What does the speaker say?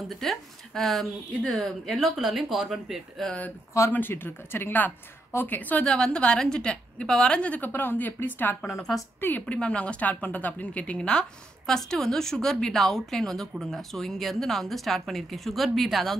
வந்துட்டு இது எல்லோ கலர்லேயும் கார்பன் ஷீட் இருக்குது, சரிங்களா? ஓகே, ஸோ இதை வந்து வரைஞ்சிட்டேன். இப்போ வரைஞ்சதுக்கப்புறம் வந்து எப்படி ஸ்டார்ட் பண்ணணும், ஃபஸ்ட்டு எப்படி மேம் நாங்கள் ஸ்டார்ட் பண்ணுறது அப்படின்னு கேட்டிங்கன்னா, ஃபஸ்ட்டு வந்து சுகர் பீட் அவுட்லைன் வந்து கொடுங்க. ஸோ இங்கேருந்து நான் வந்து ஸ்டார்ட் பண்ணியிருக்கேன். சுகர் பீட், அதாவது